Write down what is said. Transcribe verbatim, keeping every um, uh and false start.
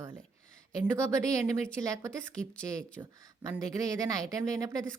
ఎండు కొబ్బరి, ఎండుమిర్చి లేకపోతే స్కిప్ చేయొచ్చు. మన దగ్గర ఏదైనా ఐటెం లేనప్పుడు అది.